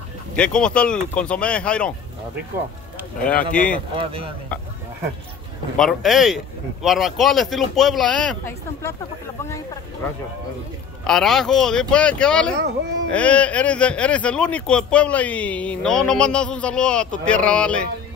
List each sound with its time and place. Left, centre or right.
0.4 s speech: centre
3.3 s speech: centre
3.9 s speech: right
5.8 s speech: centre
11.1 s speech: centre